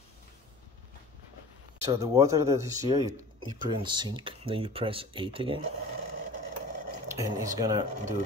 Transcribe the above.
So the water that is here, you put in sink, then you press 8 again, and it's gonna do